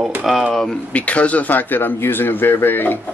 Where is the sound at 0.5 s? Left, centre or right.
Centre; by 3.0 s left.